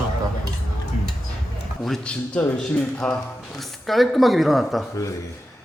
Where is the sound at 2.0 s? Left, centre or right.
Centre.